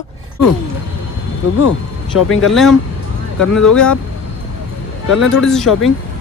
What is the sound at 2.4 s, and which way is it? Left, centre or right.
Speech, centre.